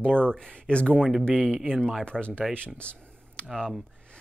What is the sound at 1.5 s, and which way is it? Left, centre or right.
Speech, centre.